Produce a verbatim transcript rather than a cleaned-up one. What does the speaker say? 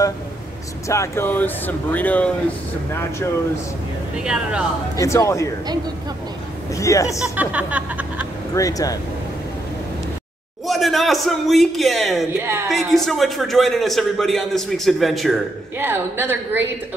Some tacos, some burritos, some nachos. They got it all. It's all here. And good company. Yes. Great time. What an awesome weekend! Yeah. Thank you so much for joining us, everybody, on this week's adventure. Yeah, another great